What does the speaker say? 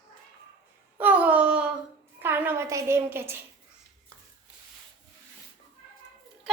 ઓહો, કાનો બતાવી દે એમ કે છે.